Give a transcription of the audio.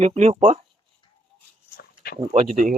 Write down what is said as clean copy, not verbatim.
Lihok-lihok pa. Kuha jud.